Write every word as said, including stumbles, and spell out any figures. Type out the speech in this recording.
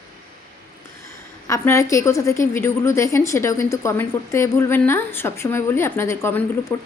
আপনারা কে কোথা থেকে ভিডিওগুলো দেখেন সেটাও কিন্তু কমেন্ট করতে ভুলবেন না। সবসময় বলি, আপনাদের কমেন্টগুলো পড়তে।